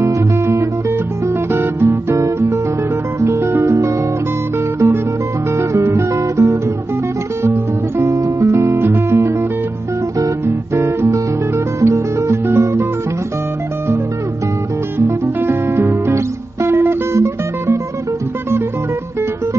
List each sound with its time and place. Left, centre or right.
0.0 s music: right
1.5 s music: right
5.6 s guitar: right
8.0 s music: right
10.4 s music: right
15.0 s music: right